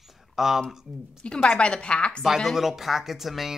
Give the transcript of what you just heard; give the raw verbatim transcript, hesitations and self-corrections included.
Um, You can buy by the packs. even. Buy the little packets of mayonnaise.